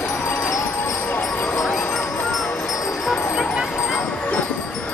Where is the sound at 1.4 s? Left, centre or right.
Left.